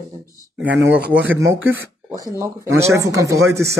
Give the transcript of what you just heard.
يعني هو واخد موقف. واخد موقف. أنا شايفه كان في غاية.